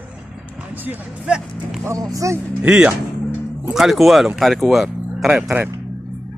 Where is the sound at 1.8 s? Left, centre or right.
Right.